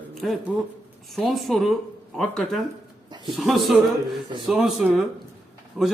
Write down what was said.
Evet, bu son soru hakikaten son soru. Son soru.